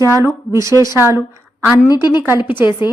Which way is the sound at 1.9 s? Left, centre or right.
Left.